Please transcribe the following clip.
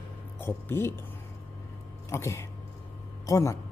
Kopi. Okey, konak.